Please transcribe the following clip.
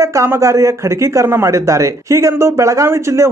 ಕಾಮಗಾರಿಯ ಖಡಕೀಕರಣ ಮಾಡಿದ್ದಾರೆ. ಹೀಗೆಂದು ಬೆಳಗಾವಿ ಜಿಲ್ಲೆ.